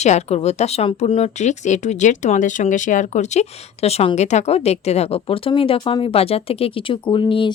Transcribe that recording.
Share করব। তার সম্পূর্ণ tricks A to Z তোমাদের সঙ্গে শেয়ার করছি, তো সঙ্গে থাকো, দেখতে থাকো। প্রথমেই দেখো আমি বাজার থেকে কিছু কুল নিয়ে